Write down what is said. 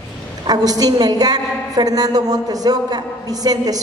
Agustín Melgar, Fernando Montes de Oca, Vicente.